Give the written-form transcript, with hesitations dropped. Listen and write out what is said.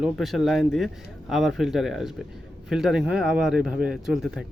Low pressure line দিয়ে আবার ফিল্টারে আসবে, ফিল্টারিং হয়ে আবার এইভাবে চলতে থাকবে।